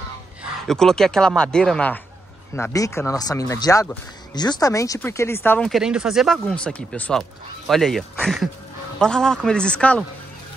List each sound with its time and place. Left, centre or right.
0.4 s speech: centre